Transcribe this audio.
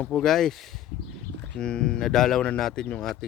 Po guys, nadalaw na natin yung ating